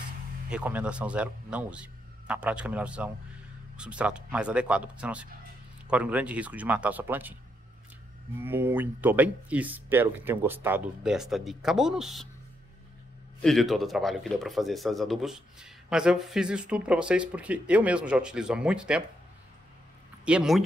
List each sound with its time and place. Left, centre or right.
0.5 s speech: centre
8.4 s speech: centre
13.4 s speech: centre
20.2 s speech: centre